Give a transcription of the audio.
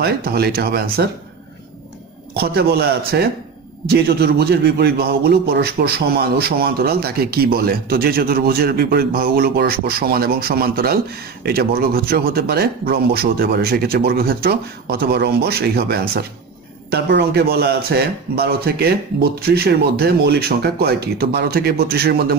হয় তাহলে এটা হবে অ্যান্সার। খতে বলা আছে যে চতুর্ভুজের বিপরীত বাহুগুলো পরস্পর সমান ও সমান্তরাল তাকে কি বলে? তো যে চতুর্ভুজের বিপরীত বাহুগুলো পরস্পর সমান এবং সমান্তরাল, এটা বর্গক্ষেত্র হতে পারে, রম্বসও হতে পারে, সেক্ষেত্রে বর্গক্ষেত্র অথবা রম্বস এই হবে অ্যান্সার। তারপর অঙ্কে বলা আছে 12 থেকে 32-এর মধ্যে মৌলিক সংখ্যা কয়টি? তো 12 থেকে 32-এর মধ্যে